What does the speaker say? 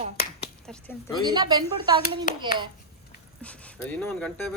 ತರ್ತೀನಿ. ಇನ್ನ ಬೆಂದ್ಬಿಡ್ತಾಗ್ಲೇ ನಿಮಗೆ. ಇನ್ನೂ ಒಂದು ಗಂಟೆ.